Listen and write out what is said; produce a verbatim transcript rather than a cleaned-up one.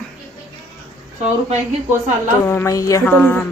सौ रुपए की कोसा। तो मैं यहाँ।